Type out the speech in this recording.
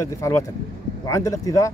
الدفاع الوطني، وعند الاقتضاء.